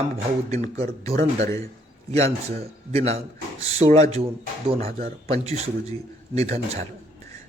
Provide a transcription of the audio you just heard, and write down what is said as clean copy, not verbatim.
रामभाऊ दिनकर धुरंदरे यांचं दिनांक 16 जून 2025 रोजी निधन झालं.